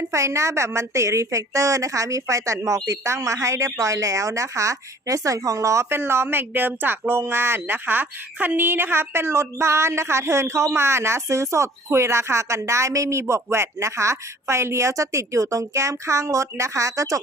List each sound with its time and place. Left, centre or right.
0.1 s speech: right